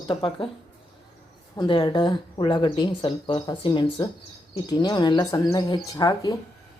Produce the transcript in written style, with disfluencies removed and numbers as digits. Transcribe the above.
ಉತ್ತಪ್ಪಕ್ಕೆ ಒಂದೆರಡು ಉಳ್ಳಾಗಡ್ಡಿ, ಸ್ವಲ್ಪ ಹಸಿಮೆಣಸು ಇಟ್ಟೀನಿ. ಅವನ್ನೆಲ್ಲ ಸಣ್ಣಗೆ ಹೆಚ್ಚಿ ಹಾಕಿ.